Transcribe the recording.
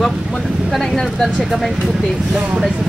Kanang inalbutan siya gamay puti, lang ko na sa.